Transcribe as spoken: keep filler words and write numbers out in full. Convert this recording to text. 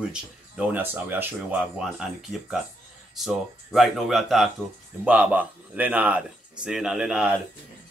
Bridge down here, so we are showing you what go on and Cape Cat. So right now we are talking to the barber, Leonard. Saying Leonard.